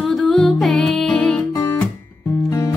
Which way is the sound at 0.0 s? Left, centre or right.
Centre.